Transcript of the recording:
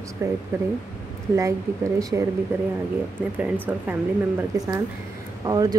Subscribe करें, like भी करें, शेयर भी करें आगे अपने फ्रेंड्स और फैमिली मेम्बर के साथ। और जो।